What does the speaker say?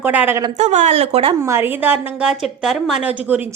కూడా అడగడంతో వాళ్ళు కూడా మరీ దారుణంగా చెప్తారు మనోజ్ గురించి.